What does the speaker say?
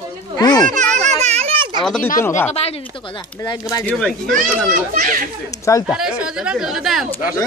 আলাদা দিত না। চালতা।